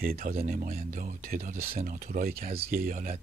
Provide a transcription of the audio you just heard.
تعداد نماینده و تعداد سناتورایی که از یه ایالت.